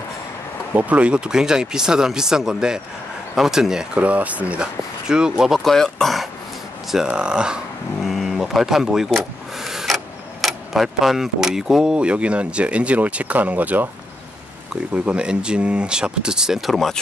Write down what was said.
머플러 이것도 굉장히 비싸다면 비싼 건데 아무튼 예, 그렇습니다. 쭉 와볼까요? 자, 뭐 발판 보이고 여기는 이제 엔진 오일 체크하는 거죠. 그리고 이거는 엔진 샤프트 센터로 맞추.